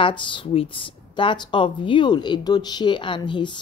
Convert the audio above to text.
With that of Yul Edochie and his